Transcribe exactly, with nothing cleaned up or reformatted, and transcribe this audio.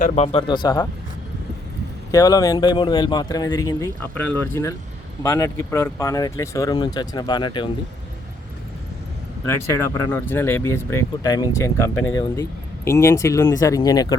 Sir బంపర్తో సహా కేవలం ఎనభై మూడు వేలు మాత్రమే తిరిగింది. Apron original. బానట్కి ఇప్పటివరకు పాన పెట్టలే, షోరూమ్ నుంచి వచ్చిన బానటే ఉంది. Right side apron original, A B S brake, timing chain కంపెనీదే ఉంది. ఇంజన్ సీల్ ఉంది సార్. ఇంజన్ ఎక్కడ.